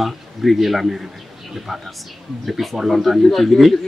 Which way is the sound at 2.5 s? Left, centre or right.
Centre.